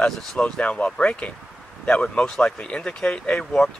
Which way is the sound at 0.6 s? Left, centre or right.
Left.